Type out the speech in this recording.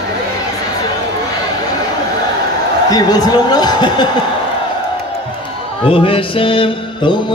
কি বলছিলাম না? ওহে শ্যাম।